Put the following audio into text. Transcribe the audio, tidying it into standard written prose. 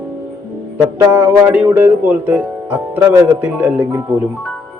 തൊട്ടാവാടിയുടേത് പോലത്തെ അത്ര വേഗത്തിൽ അല്ലെങ്കിൽ പോലും.